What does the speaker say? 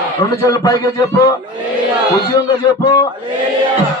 రెండు చేతులు పైకి చెప్పు, ఉద్యోగంగా చెప్పు.